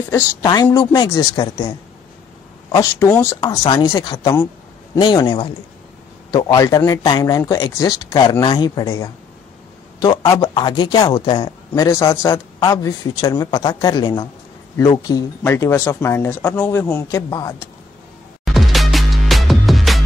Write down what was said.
इस time loop में exist करते हैं और स्टोन्स आसानी से ख़त्म नहीं होने वाले, तो ऑल्टरनेट टाइमलाइन को एग्जिस्ट करना ही पड़ेगा। तो अब आगे क्या होता है मेरे साथ साथ आप भी फ्यूचर में पता कर लेना, लोकी, multiverse of madness और नो वे होम के बाद।